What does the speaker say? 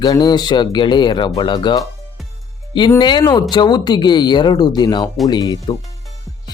ಗಣೇಶ ಗೆಳೆಯರ ಬಳಗ. ಇನ್ನೇನು ಚೌತಿಗೆ 2 ದಿನ ಉಳಿಯಿತು.